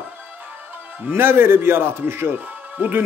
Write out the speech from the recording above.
Nə verib yaratmışıq? Bu